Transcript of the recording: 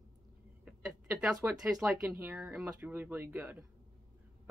If that's what it tastes like in here, it must be really, really good.